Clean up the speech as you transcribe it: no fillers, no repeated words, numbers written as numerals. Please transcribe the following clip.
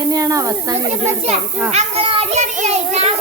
തന്നെയാണ് അവസ്ഥ. വീഡിയോ എടുത്താൽ.